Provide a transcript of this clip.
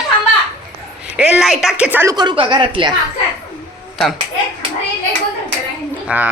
थांबा. ए, लाईट अख्खे चालू करू का घरातल्या? हा, कर. थांब. ए, थांबा रे, लय गोंधळ केला ह्यांनी. हा.